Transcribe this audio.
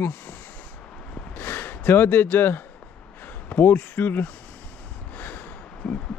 Sadece borçsuz.